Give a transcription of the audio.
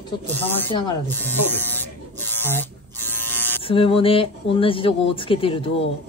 ちょっと冷ましながらですよね。そうですね。はい。爪もね、同じとこをつけてると。